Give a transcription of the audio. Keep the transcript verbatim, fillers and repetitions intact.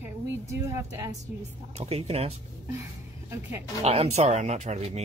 Okay, we do have to ask you to stop. Okay, you can ask. Okay. I, I'm sorry, I'm not trying to be mean.